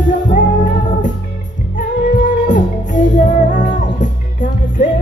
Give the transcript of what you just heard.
The left, everybody look to the right. Come and